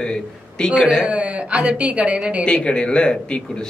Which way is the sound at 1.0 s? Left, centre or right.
Right.